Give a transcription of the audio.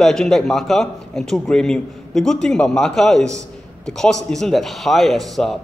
Legend deck Maka and 2 Greymule. The good thing about Maka is the cost isn't that high as